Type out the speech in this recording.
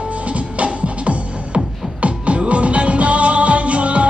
Lu nang no.